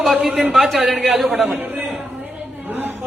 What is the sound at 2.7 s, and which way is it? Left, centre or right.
Chatter, right.